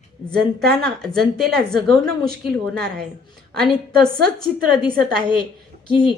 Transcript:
जनतेला जगवणं मुश्किल होणार आहे. आणि तसंच चित्र दिसत आहे की.